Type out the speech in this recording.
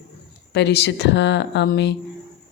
പരിശുദ്ധ അമ്മേ.